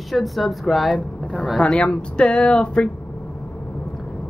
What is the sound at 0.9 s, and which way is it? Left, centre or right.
Speech, centre.